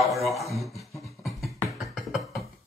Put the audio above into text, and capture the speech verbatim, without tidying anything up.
Ọ̀rọ̀.